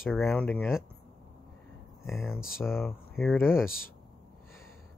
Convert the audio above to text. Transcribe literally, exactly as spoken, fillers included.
Surrounding it. And so here it is.